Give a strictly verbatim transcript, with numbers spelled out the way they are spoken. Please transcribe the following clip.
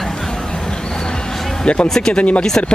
Jak pan cyknie ten magister.